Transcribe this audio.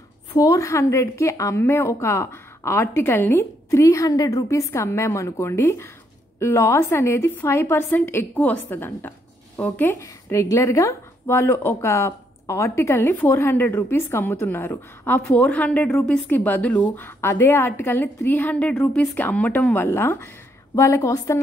400కి అమ్మే ఒక ఆర్టికల్ని 300 రూపీస్కి అమ్మామనుకోండి, లాస్ అనేది 5% ఎక్కువ వస్తుందంట. ఓకే, రెగ్యులర్గా వాళ్ళు ఒక ఆర్టికల్ని 400 రూపీస్కి అమ్ముతున్నారు. ఆ 400 రూపీస్కి బదులు అదే ఆర్టికల్ని 300 రూపీస్కి అమ్మటం వల్ల వాళ్ళకి వస్తున్న